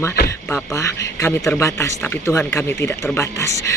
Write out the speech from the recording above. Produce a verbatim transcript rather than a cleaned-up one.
Bapa, kami terbatas, tapi Tuhan kami tidak terbatas.